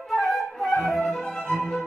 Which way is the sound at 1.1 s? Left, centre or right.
Centre.